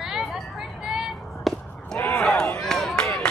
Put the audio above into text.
Yes, Christian.